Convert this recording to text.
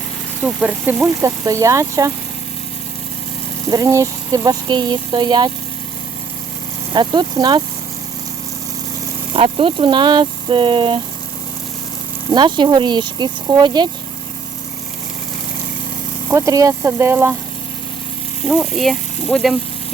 Супер, цибулька стояча. Верніше, стібашки її стоять. А тут в нас наші горішки сходять, котрі я садила. Ну і будемо.